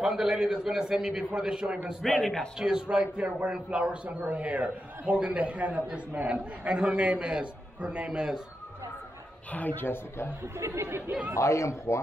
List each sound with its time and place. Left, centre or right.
0.0 s a man's voice: centre
2.0 s speech: centre
2.6 s a man's voice: centre
9.5 s speech: left
10.6 s speech: right
11.3 s a man's voice: left